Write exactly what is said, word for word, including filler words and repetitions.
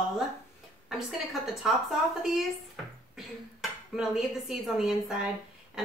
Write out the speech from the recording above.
I'm just gonna cut the tops off of these. I'm gonna leave the seeds on the inside, and